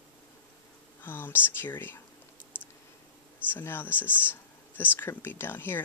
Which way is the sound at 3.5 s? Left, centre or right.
Left.